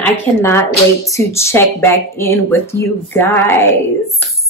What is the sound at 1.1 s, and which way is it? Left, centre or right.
A woman's voice, centre.